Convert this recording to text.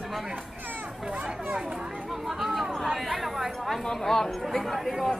哦，你個。